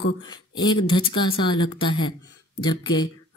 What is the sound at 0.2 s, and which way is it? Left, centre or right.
Speech, centre.